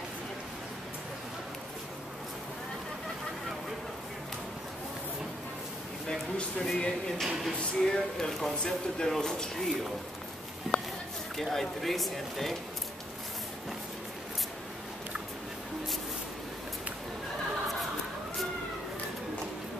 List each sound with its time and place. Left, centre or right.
6.0 s speech: centre
7.2 s speech: centre
7.5 s speech: centre
8.3 s speech: centre
11.3 s speech: centre